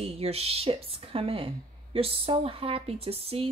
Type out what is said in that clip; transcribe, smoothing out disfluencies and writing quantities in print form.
Your ships come in. You're so happy to see